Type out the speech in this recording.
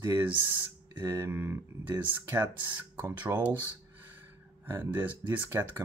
This cat controls and this cat.